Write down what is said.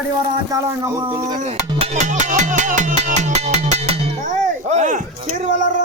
வர ஆத்தாளாங்கம்மா. திருவளர்.